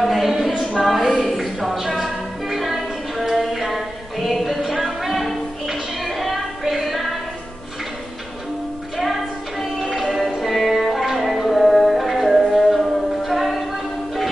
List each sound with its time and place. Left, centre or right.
0.0 s a sound: centre
1.2 s music: centre
1.9 s music: centre
2.4 s music: centre
8.9 s music: centre